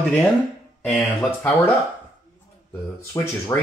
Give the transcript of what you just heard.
Plug it in and let's power it up. The switch is right